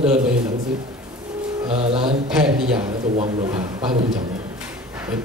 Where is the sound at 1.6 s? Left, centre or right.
Centre.